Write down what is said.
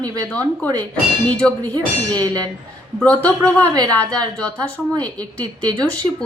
নিবেদন করে নিজ গৃহে ফিরে এলেন। ব্রত প্রভাবে রাজার যথাসময়ে একটি তেজস্বী।